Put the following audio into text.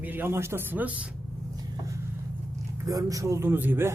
Bir yamaçtasınız. Görmüş olduğunuz gibi.